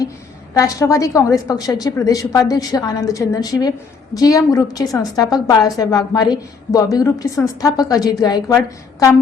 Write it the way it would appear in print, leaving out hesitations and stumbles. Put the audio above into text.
राष्ट्रवादी काँग्रेस पक्षाचे प्रदेश उपाध्यक्ष आनंद चंदनशिवे, GM ग्रुपचे संस्थापक बाळासाहेब वाघमारे, बॉबी ग्रुपचे संस्थापक अजित गायकवाड,